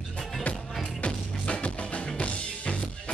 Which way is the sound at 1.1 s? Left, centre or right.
Left.